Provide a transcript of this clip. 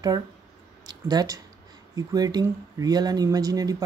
After that, equating real and imaginary part.